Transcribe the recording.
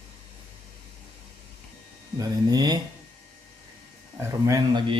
Dan ini Iron Man lagi.